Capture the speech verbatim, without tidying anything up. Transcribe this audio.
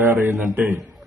తయారైందంటే.